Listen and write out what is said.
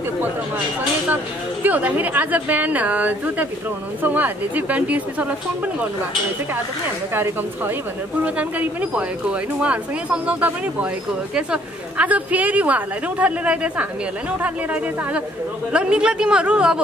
त्यो पत्र उहाँहरूसँगै छ। त्यो हुँदाखेरि आज बिहान जो त्यहाँभित्र हुनुहुन्छ उहाँहरूले चाहिँ बिहान डिएसपी सरलाई फोन पनि गर्नुभएको रहेछ कि आज पनि हाम्रो कार्यक्रम छ है भनेर पूर्व जानकारी पनि भएको होइन, उहाँहरूसँगै सम्झौता पनि भएको हो क्या। सो आज फेरि उहाँहरूलाई नै उठाएर लिएर आइरहेछ, हामीहरूलाई नै उठाएर लिएर आइरहेछ। आज ल निक्ल तिमीहरू अब।